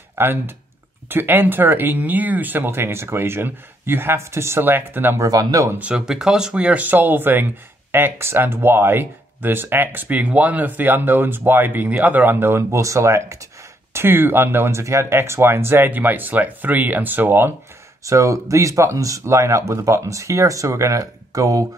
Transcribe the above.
And to enter a new simultaneous equation, you have to select the number of unknowns. So because we are solving x and y, this x being one of the unknowns, y being the other unknown, we'll select two unknowns. If you had x, y, and z, you might select three and so on. So these buttons line up with the buttons here. So we're going to go